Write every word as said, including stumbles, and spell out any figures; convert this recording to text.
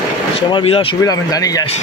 Se me ha olvidado subir las ventanillas.